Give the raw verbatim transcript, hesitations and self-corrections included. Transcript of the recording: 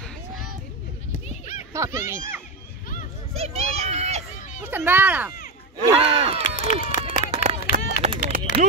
Så, Kenny. Nu skal den være der. Ja. Nu!